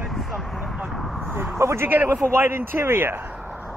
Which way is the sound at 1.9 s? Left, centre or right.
Right.